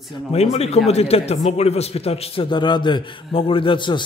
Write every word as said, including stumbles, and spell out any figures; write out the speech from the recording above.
Ma ima li komoditeta, mogu li vaspitačice da rade, mogu li deca?